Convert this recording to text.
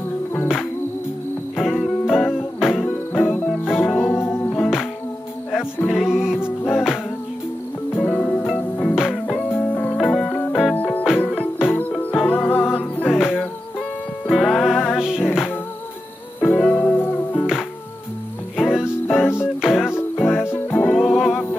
Ignorant of so much, that's hate's clutch. Unfair, I share. Is this just class warfare?